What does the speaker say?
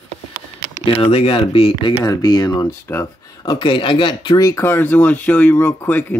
You know, they gotta be in on stuff. Okay, I got three cards I want to show you real quick, and